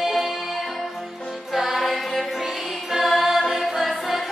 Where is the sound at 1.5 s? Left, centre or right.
Centre.